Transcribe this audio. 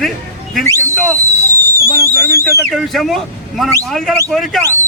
దీనికి ఎంతో మనం గర్వించదగ్గ విషయము. మన మాదిగల కోరిక.